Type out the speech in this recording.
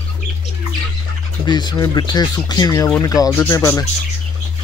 बीच में बिट्ठें सूखी हुई हैं, वो निकाल देते हैं पहले।